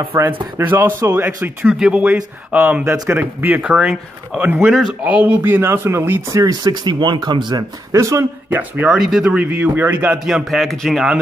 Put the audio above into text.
Friends. There's also actually two giveaways that's going to be occurring. And winners all will be announced when Elite Series 61 comes in. This one, yes, we already did the review. We already got the unpackaging on.